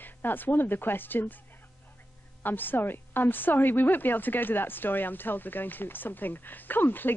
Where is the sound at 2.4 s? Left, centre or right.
Left.